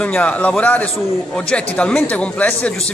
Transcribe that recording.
Bisogna lavorare su oggetti talmente complessi da giustificare.